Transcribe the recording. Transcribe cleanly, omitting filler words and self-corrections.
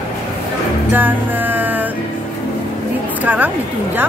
Dan sekarang ditunjang.